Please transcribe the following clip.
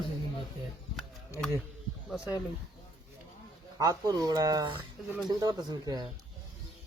এই যে। বাসায় লই। হাত পড়বো ওরা, চিন্তা করতেছেন কে?